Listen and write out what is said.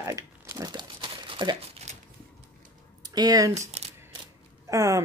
Like that. Okay. And